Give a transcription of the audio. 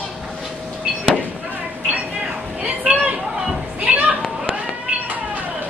Get inside right now. Get inside. Stand up.